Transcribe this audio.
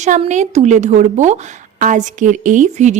সামনে তুলে ধরব আজকের এই ভিডিও।